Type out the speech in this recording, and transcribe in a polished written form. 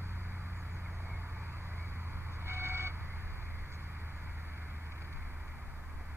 (no speech)